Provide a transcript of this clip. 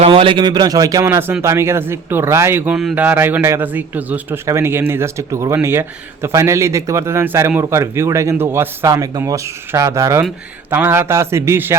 আসসালামু আলাইকুম ইব্রাহিম, সবাই কেমন আছেন? তো আমি গেছি একটু রায়গন্ডা গেছি একটু জুস টুস খাবেন নাকি, এমনি জাস্ট একটু ঘুরবার নিয়ে। তো ফাইনালি দেখতে পারতেছেন চারিমুরকার ভিউটা কিন্তু অসাম, একদম অসাধারণ। তো আমার হাতে আছে 20।